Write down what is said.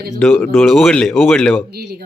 डोळे उघडले उघडले बघ. गेली.